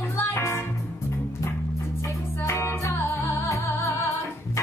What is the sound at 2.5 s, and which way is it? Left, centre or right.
Music, left.